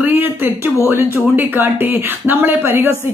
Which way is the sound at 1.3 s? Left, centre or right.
Right.